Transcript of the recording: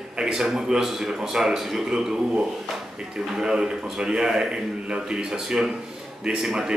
Hay que ser muy cuidadosos y responsables. Y yo creo que hubo un grado de irresponsabilidad en la utilización de ese material.